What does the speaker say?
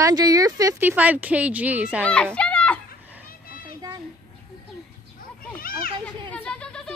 Sandra, you're 55 kg, Sandra. Shut up! Okay, done. Okay, she.